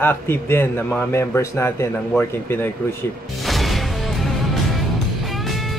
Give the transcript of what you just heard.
Active din ng mga members natin ng Working Pinoy Cruise Ship.